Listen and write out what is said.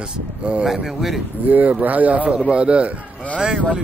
Mac been with it. Yeah, bro. How y'all felt about that? I ain't really.